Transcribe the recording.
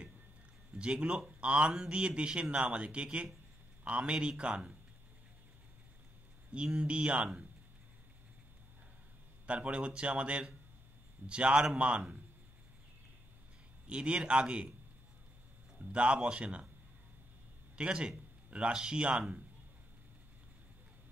যেগুলো আন দিয়ে দেশের নাম আছে, কে কে? আমেরিকান, ইন্ডিয়ান, তারপরে হচ্ছে আমাদের জার্মান, এদের আগে দা বসে না, ঠিক আছে? রাশিয়ান।